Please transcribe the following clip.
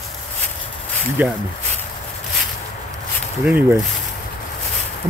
You got me. But anyway, I'm